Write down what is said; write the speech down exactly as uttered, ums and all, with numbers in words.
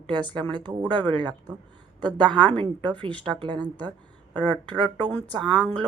असल्यामुळे थोडा वेळ लागतो. तर दहा मिनटं फिश टाकल्यानंतर रटरटवून चांगलं.